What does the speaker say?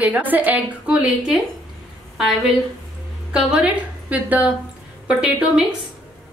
लगेगा। Egg को लेके I will cover it with the potato mix.